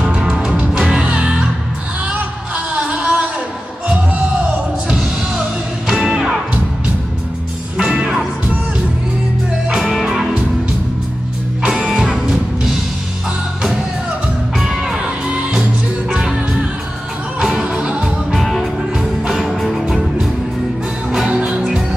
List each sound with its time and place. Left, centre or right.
0.0 s music: centre
2.0 s music: right
6.0 s music: centre
7.7 s music: centre
9.8 s music: centre
11.6 s music: centre
14.6 s music: centre
15.0 s music: right
17.4 s music: centre
17.6 s music: right
18.3 s music: centre
21.5 s music: centre